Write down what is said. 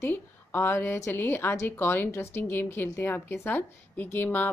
और चलिए आज एक और इंटरेस्टिंग गेम खेलते हैं आपके साथ। ये गेम।